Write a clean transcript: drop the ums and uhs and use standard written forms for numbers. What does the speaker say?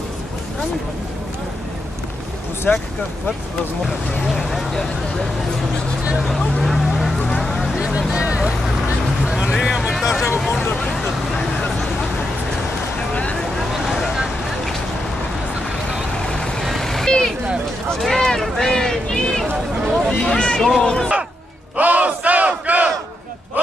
По всякакъв път възможно. Нали, ама тази може да пуснат. Червени! Оставка!